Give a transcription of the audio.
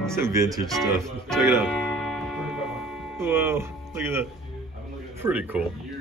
Some vintage stuff. Check it out. Whoa, look at that. Pretty cool.